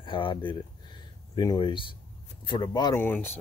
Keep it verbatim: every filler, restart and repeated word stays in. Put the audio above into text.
how I did it. But anyways, for the bottom ones,